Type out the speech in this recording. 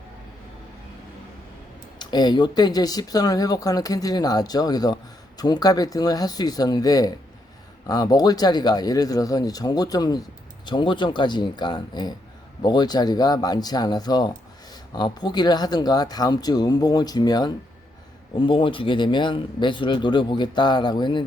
예, 요때 이제 10선을 회복하는 캔들이 나왔죠. 그래서 종가 베팅을 할 수 있었는데, 먹을 자리가 예를 들어서 이제 전고점까지니까, 예, 먹을 자리가 많지 않아서 포기를 하든가 다음 주 음봉을 주게 되면 매수를 노려보겠다라고 했는데.